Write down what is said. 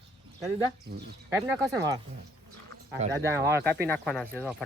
દાદા, કાપી નાખો છે ને વાળ? આ દાદાના વાળ કાપી નાખવાના છે જો.